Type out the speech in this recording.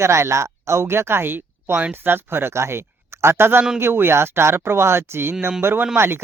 करायला अवघ्या काही पॉईंट्सचाच फरक आहे. आता जाणून घेऊया स्टार प्रवाहाची नंबर 1 मालिका.